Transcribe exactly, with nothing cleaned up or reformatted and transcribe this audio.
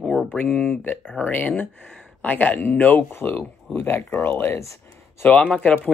Were bringing her in. I got no clue who that girl is. So I'm not gonna point.